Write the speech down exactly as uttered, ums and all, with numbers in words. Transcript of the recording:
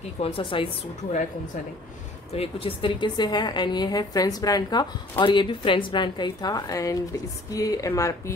कि कौन सा साइज़ सूट हो रहा है, कौन सा नहीं। तो ये कुछ इस तरीके से है। एंड ये है फ्रेंड्स ब्रांड का और ये भी फ्रेंड्स ब्रांड का ही था। एंड इसकी M R P.